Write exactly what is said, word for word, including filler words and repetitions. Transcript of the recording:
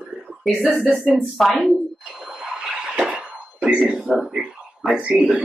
Is this distance fine? This is perfect. I see the